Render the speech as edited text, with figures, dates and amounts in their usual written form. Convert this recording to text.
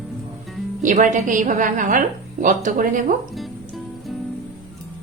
এবার এটাকে এইভাবে আমি আবার গর্ত করে নেব।